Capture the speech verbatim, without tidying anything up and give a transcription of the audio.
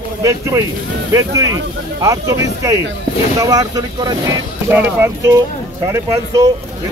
बेचू भाई, बेचू आठ सौ बीस का ही ये सवा आठ सौ लिखो रंजीत। साढ़े पाँच सौ, साढ़े पाँच सौ।